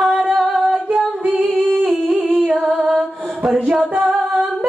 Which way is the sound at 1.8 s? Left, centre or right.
Centre.